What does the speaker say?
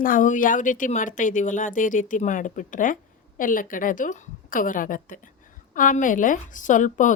ನಾವು ಯಾವ ರೀತಿ ಮಾಡ್ತಾಯಿದ್ದೀವಲ್ಲ ಅದೇ ರೀತಿ ಮಾಡಿಬಿಟ್ರೆ ಎಲ್ಲ ಕಡೆ ಅದು ಕವರ್ ಆಗತ್ತೆ. ಆಮೇಲೆ ಸ್ವಲ್ಪ.